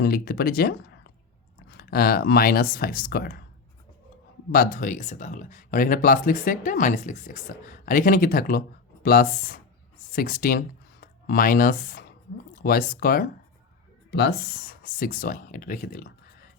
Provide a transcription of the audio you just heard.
লিখতে পারি যে -5 স্কোয়ার বাদ হয়ে গেছে তাহলে, কারণ এখানে প্লাস লিখছি একটা, মাইনাস লিখছি একটা। আর এখানে কি থাকলো? Plus 16 minus y square plus 6y, এটা রেখে দিলাম।